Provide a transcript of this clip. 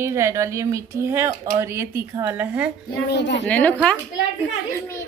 Red वाली ये मीठी है और ये तीखा वाला है। नैनो खा।